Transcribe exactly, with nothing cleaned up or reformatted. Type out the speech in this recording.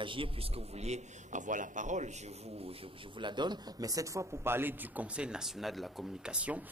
Puisque vous vouliez avoir la parole, je vous, je, je vous la donne, mais cette fois pour parler du Conseil national de la communication.